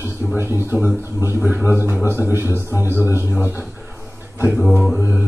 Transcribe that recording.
Wszystkim właśnie instrument, możliwość prowadzenia własnego śledztwa, niezależnie od tego,